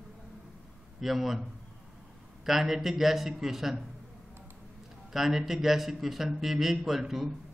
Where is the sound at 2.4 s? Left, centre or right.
Centre.